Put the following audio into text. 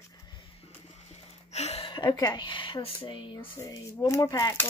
Okay, let's see. One more pack.